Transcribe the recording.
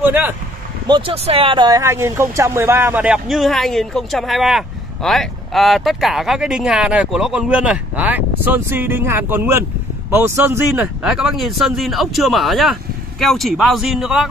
Luôn nhá. Một chiếc xe đời 2013 mà đẹp như 2023. Đấy, tất cả các cái đinh hàn này của nó còn nguyên này. Đấy, sơn xi đinh hàn còn nguyên. Bầu sơn zin này. Đấy, các bác nhìn sơn zin ốc chưa mở nhá. Keo chỉ bao zin cho các bác.